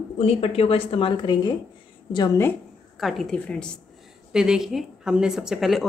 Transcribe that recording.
उन्हीं पट्टियों का इस्तेमाल करेंगे जो हमने काटी थी फ्रेंड्स। तो ये देखिए, हमने सबसे पहले।